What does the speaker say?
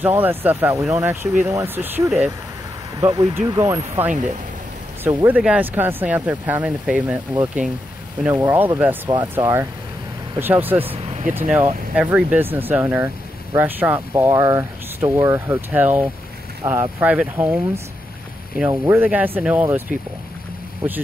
All that stuff out. We don't actually be the ones to shoot it, but we do go and find it. So we're the guys constantly out there pounding the pavement, looking. We know where all the best spots are, which helps us get to know every business owner, restaurant, bar, store, hotel, private homes. You know, we're the guys that know all those people, which is